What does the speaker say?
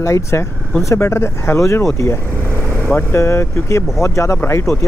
Lights हैं उनसे better halogen होती है, बट क्योंकि ये बहुत ज़्यादा ब्राइट होती है।